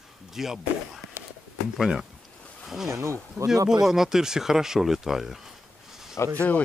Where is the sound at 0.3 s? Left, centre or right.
Centre.